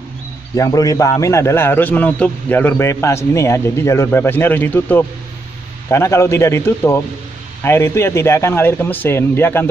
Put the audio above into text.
Yang perlu dipahamin adalah harus menutup jalur bypass ini ya. Jadi jalur bypass ini harus ditutup. Karena kalau tidak ditutup, air itu ya tidak akan ngalir ke mesin. Dia akan